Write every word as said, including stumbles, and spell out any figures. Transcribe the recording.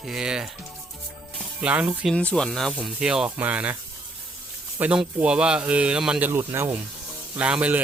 โอเค ล้างทุกชิ้นส่วนนะครับผมที่เอาออกมานะ ไม่ต้องกลัวว่าเออน้ำมันจะหลุดนะผม ล้างไปเลย